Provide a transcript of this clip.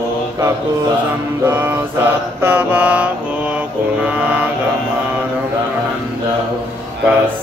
Kakusandho satthavāho Konāgamano raṇañjaho.